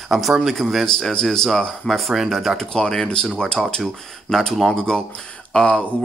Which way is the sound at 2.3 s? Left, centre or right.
Centre.